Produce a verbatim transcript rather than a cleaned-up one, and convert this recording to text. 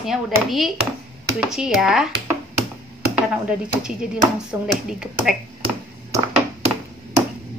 Ini udah dicuci ya. Karena udah dicuci jadi langsung deh digeprek.